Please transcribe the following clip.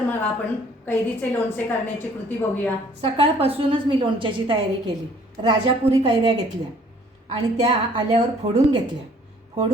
मग आपण कैरीचे लोणचे करण्याची कृती बघूया. सकाळपासूनच मी लोणच्याची तयारी केली. राजापुरी कैऱ्या घेतल्या आणि त्या आल्यावर फोडून घेतल्या. फोडून.